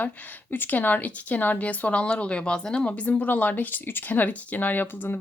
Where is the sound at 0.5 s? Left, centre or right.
Left.